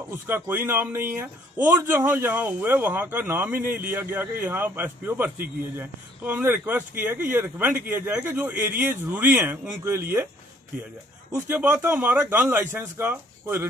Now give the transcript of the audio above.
उसका कोई नाम नहीं है और जहां जहां हुए वहां का नाम ही नहीं लिया गया कि यहाँ एसपीओ भर्ती किए जाएं। तो हमने रिक्वेस्ट किया है कि ये रिकमेंड किया जाए कि जो एरिया जरूरी हैं उनके लिए किया जाए। उसके बाद था हमारा गन लाइसेंस का कोई।